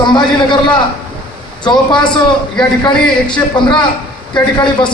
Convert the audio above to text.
संभाजीनगरला जवळपास या ठिकाणी 115 त्या ठिकाणी बस.